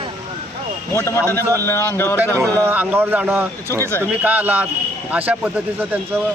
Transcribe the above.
मोठमोठ्याने बोलणं, अंगावर मोठ्याने बोलणं, अंगावर जाणं, चुकीचं आहे. तुम्ही का आलात, अशा पद्धतीचं त्यांचं.